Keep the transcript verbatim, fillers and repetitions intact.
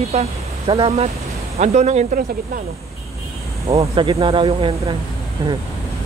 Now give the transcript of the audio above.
Pa. Salamat. Andun ang entrance sa gitna, no? Oh, sa gitna raw yung entrance.